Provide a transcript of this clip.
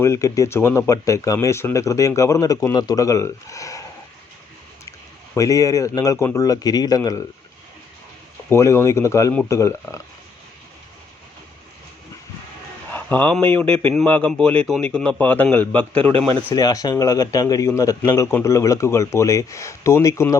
നൂലിൽ കെട്ടിയ ചുവന്ന പട്ട്, കാമേശ്വരന്റെ ഹൃദയം കവർന്നെടുക്കുന്ന തുടകൾ, വിലയേറിയ രത്നങ്ങൾ കൊണ്ടുള്ള കിരീടങ്ങൾ പോലെ തോന്നിക്കുന്ന കാൽമുട്ടുകൾ, ആമയുടെ പിൻഭാഗം പോലെ തോന്നിക്കുന്ന പാദങ്ങൾ, ഭക്തരുടെ മനസ്സിലെ ആശങ്കകൾ അകറ്റാൻ കഴിയുന്ന രത്നങ്ങൾ കൊണ്ടുള്ള വിളക്കുകൾ പോലെ തോന്നിക്കുന്ന.